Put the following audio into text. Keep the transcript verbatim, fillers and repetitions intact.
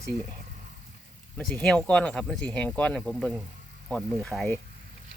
สิ มันสิเหี่ยวก้อนครับ มันสิแห้งก้อนนะผมเบิ่งหอดมือขาย